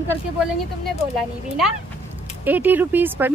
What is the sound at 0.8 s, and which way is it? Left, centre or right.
Speech, centre.